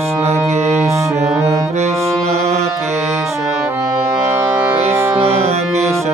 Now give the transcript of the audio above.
Krishna Keshava Krishna Keshava Krishna.